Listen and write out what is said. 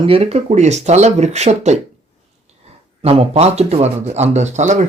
அங்கே இருக்கக்கூடிய ஸ்தல விருட்சத்தை நம்ம பார்த்துட்டு வர்றது. அந்த ஸ்தல